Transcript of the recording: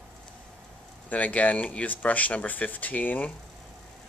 Then again, use brush number 15.